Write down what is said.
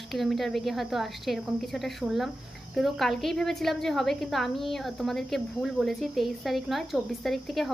Kilometre বেগে হয়তো আসছে, এরকম কিছু একটা শুনলাম। কিন্তু কালকেই ভেবেছিলাম যে হবে, কিন্তু আমি তোমাদেরকে ভুল বলেছি, 23 তারিখ নয় 24 তারিখ থেকে।